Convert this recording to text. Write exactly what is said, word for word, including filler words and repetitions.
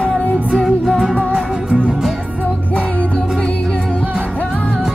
Into my eyes, it's okay to be.